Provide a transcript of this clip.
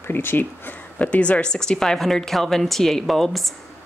Pretty cheap. But these are 6500 Kelvin T8 bulbs.